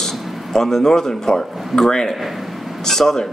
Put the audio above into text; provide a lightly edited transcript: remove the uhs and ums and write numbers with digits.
On the northern part, granite. Southern.